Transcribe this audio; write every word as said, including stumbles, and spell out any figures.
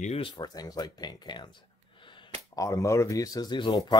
Used for things like paint cans. Automotive uses, these little